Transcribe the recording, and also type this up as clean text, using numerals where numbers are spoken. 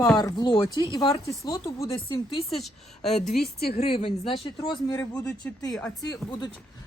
Пар в лоті, і вартість лоту буде 7200 гривень. Значить, розміри будуть іти, а ці будуть.